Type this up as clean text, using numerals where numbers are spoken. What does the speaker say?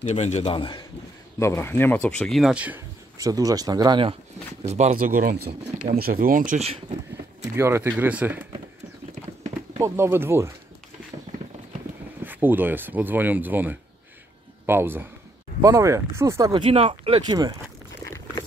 Nie będzie dane. Dobra, nie ma co przeginać, przedłużać nagrania. Jest bardzo gorąco. Ja muszę wyłączyć i biorę tygrysy pod nowy dwór. W pół do jest, bo dzwonią dzwony. Pauza. Panowie, 6. godzina, lecimy.